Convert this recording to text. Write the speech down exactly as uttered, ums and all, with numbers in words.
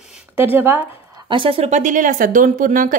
तर जेव्हा अशा स्वरूपात दिलेले असतात दोन पूर्णांक.